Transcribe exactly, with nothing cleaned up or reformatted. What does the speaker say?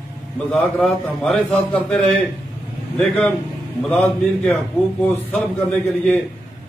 मुज़ाकरात हमारे साथ करते रहे, लेकिन मुलाजमीन के हकूक को सल्ब करने के लिए।